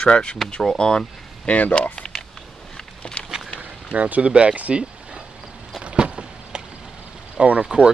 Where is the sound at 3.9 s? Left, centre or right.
Right.